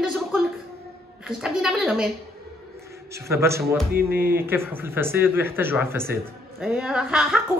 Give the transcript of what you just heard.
نجم نقول لك ايش تحبني نعمل لهم أنا؟ شفنا برشا مواطنين يكافحوا في الفساد ويحتجوا على الفساد. حقه.